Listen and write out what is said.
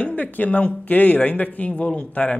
Ainda que não queira, ainda que involuntariamente,